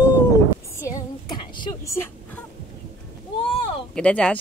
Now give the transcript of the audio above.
先感受一下，哇！给大家。